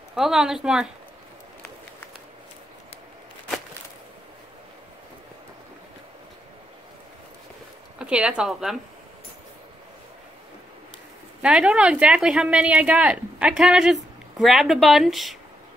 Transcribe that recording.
Hold on, there's more. Okay, that's all of them. Now, I don't know exactly how many I got. I kind of just grabbed a bunch.